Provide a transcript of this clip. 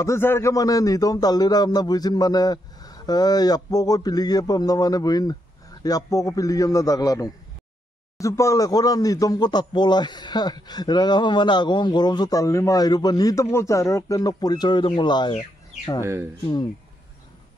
Tatin sir ké mane nitom tatlídak émna bísin mane, yappo ko pilígyépé émna mane bísin yappo ko pilígyé émna dagladung. Supak lékoda nitom ko tatpolai. Réngamé mane agomém gorom so tatlíma airupé nitom ko sir ké nok porichoy dém ngo layé.